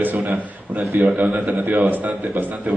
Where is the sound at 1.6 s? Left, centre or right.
Right.